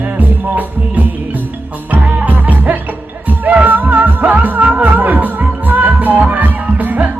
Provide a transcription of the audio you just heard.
ยมองพี่ทำไม เฮ้ โอ้โห คอหัก